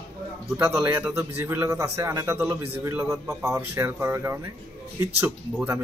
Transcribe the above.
দুটা দলে, এটাতো বিজেপিৰ লগত আছে, আন এটা দলো বিজেপিৰ লগত বা পাৱাৰ শ্বেয়াৰ কৰাৰ কাৰণে ইচ্ছুক বহুত আমি।